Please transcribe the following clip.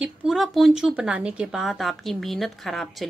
कि पूरा पोंचू बनाने के बाद आपकी मेहनत खराब चली।